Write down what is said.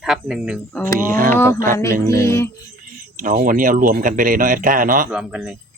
/11 อ๋อ 456/11 เอาวันนี้เอารวมกันไปเลยเนาะแอดก้าเนาะ รวมกันเลย